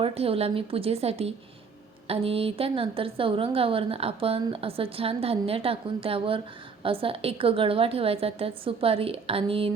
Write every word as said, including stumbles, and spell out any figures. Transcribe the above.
ठेवला मी पूजेसाठी. आणि त्यानंतर चौरंगावरनं आपण असं छान धान्य टाकून त्यावर असा एक गडवा ठेवायचा, त्यात सुपारी आणि.